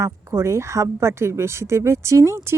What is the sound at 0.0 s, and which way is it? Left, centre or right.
A woman's voice, right.